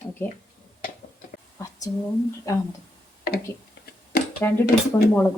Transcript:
Okay, പച്ചമുളകും മതി. Okay, 2 teaspoon മുളക്.